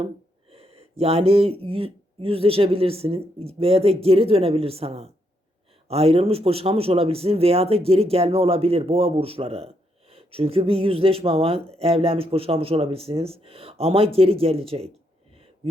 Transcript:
Yani yüzleşebilirsin veya da geri dönebilir sana. Ayrılmış, boşanmış olabilirsin veya da geri gelme olabilir boğa burçları. Çünkü bir yüzleşme var. Evlenmiş, boşanmış olabilirsiniz. Ama geri gelecek.